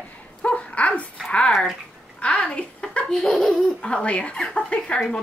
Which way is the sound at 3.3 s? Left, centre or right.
Centre.